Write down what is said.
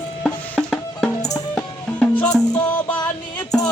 সত্যবাণী।